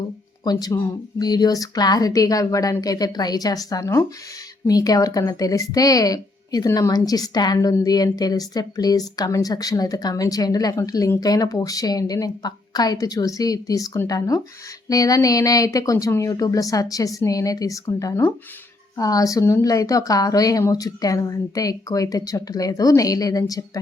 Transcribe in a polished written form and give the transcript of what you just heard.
కొంచెం వీడియోస్ క్లారిటీగా ఇవ్వడానికి అయితే ట్రై చేస్తాను. మీకు ఎవరికన్నా తెలిస్తే, ఏదన్నా మంచి స్టాండ్ ఉంది అని తెలిస్తే ప్లీజ్ కమెంట్ సెక్షన్లో అయితే కమెంట్ చేయండి. లేకుంటే లింక్ అయినా పోస్ట్ చేయండి, నేను పక్కా అయితే చూసి తీసుకుంటాను. లేదా నేనే అయితే కొంచెం యూట్యూబ్లో సెర్చ్ చేసి నేనే తీసుకుంటాను. సున్నుండలు అయితే ఒక ఆరో ఏమో చుట్టాను అంతే, ఎక్కువైతే చుట్టలేదు, నెయ్యి లేదని చెప్పాను.